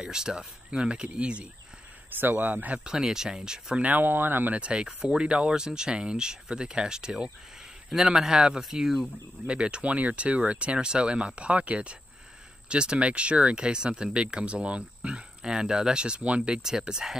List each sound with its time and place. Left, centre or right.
0.0 s speech: centre
2.1 s speech: right
2.8 s speech: centre
3.8 s speech: right
4.6 s speech: right
9.5 s speech: right